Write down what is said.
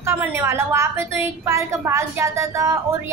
मरने वाला। वहाँ पे तो एक बार का भाग जाता था और।